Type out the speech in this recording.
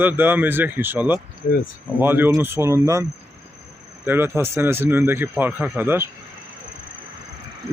Devam edecek inşallah. Evet. Vali yolunun sonundan Devlet Hastanesi'nin önündeki parka kadar.